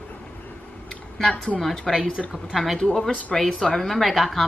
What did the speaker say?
Not too much, but I used it a couple times. I do overspray, so I remember I got